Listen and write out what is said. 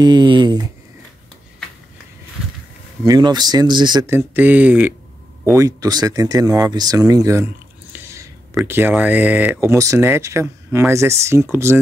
1978, 79, se eu não me engano. Porque ela é homocinética, mas é 5200.